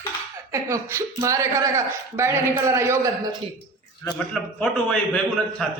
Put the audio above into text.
મારે ખરેખર બાયણે નીકળવાના યોગ જ નથી. એટલે મતલબ ખોટું હોય એ ભેગું નથી થતું.